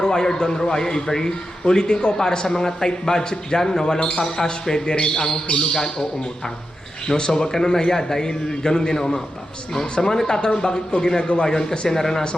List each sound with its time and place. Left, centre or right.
0.0 s a man's voice: centre
7.1 s a man's voice: centre